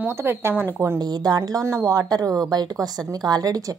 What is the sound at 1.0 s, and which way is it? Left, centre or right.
Speech, right.